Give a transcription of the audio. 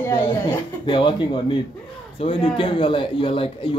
They are working on it. So when you came, you're like you.